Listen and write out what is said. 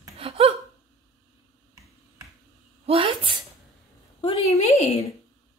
Oh. What? What do you mean?